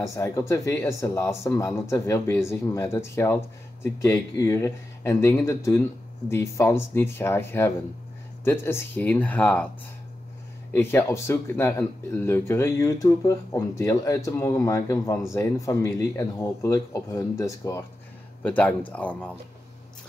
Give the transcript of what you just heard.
Cycle TV is de laatste maanden te veel bezig met het geld, de kijkuren en dingen te doen die fans niet graag hebben. Dit is geen haat. Ik ga op zoek naar een leukere YouTuber om deel uit te mogen maken van zijn familie en hopelijk op hun Discord. Bedankt allemaal.